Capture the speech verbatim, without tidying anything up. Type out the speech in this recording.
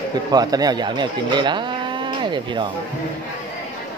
คือพอตอนนี้อยากแนวกินหลายๆเลยพี่น้อง